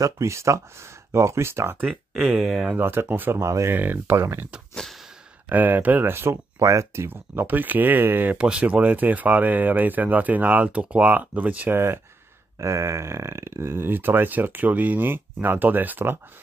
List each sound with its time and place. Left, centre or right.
0.0 s speech: right
2.1 s speech: centre
2.4 s speech: centre
2.7 s speech: right
3.4 s speech: right
3.7 s speech: right
5.5 s speech: right
8.4 s speech: centre
12.5 s speech: right